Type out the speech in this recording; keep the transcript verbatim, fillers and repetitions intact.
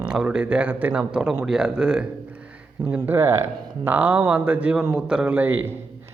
அவருடைய தேகத்தை நாம் தொட முடியாது என்கின்ற நாம் அந்த ஜீவன் முக்தர்களை.